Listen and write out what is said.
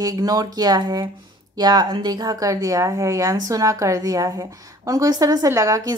Ignore किया है या अनदेखा कर दिया है या अनसुना कर दिया है। उनको इस तरह से लगा कि।